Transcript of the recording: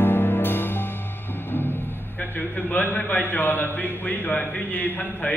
Các trưởng thân mến, với vai trò là tuyên úy đoàn thiếu nhi Thánh Thể.